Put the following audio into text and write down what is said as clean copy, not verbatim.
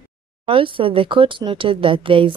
Also, the court noted that there is